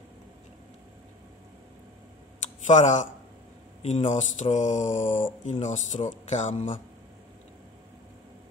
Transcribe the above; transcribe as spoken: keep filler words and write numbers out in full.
Farà il nostro, il nostro C A M.